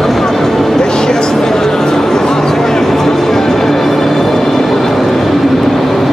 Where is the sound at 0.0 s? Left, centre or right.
Centre.